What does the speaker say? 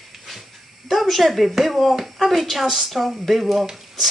Dobrze by było, aby ciasto było